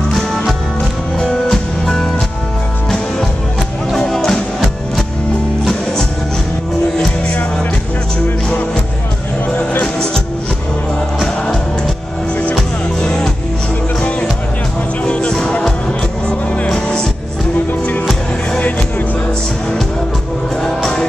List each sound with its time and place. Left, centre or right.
1.1 s music: centre
4.1 s music: centre
13.0 s music: centre